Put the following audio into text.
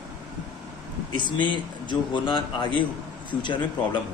इसमें जो होना आगे फ्यूचर में प्रॉब्लम।